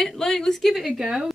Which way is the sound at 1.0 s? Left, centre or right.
Centre.